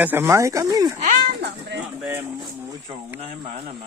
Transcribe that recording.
Meses más y camina. Ah, no, hombre. No, hombre, mucho, una semana más.